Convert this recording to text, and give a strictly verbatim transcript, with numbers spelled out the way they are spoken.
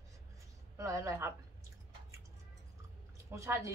อร่อยอร่อยครับ รสชาติดี